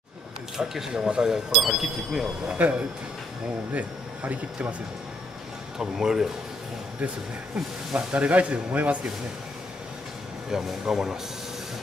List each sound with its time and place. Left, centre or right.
0.6 s speech: centre
2.4 s speech: right
3.7 s speech: right
5.8 s speech: centre
7.9 s speech: right
10.5 s speech: centre